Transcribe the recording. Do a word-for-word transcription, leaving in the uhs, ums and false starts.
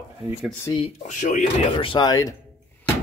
And you can see, I'll show you the other side.